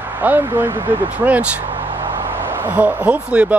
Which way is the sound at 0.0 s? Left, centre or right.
Right.